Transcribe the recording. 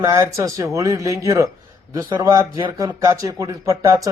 आयर छ से होळीर लेंगी र। दुसर वात, जेरकन काचे कोडीर पट्टा छ।